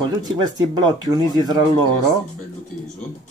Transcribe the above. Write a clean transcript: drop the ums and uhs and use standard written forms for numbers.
Tutti questi blocchi uniti tra loro. Bello teso.